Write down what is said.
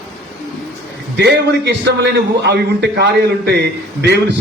దేవునికి ఇష్టం లేని అవి ఉంటే, కార్యాలు ఉంటే దేవుని.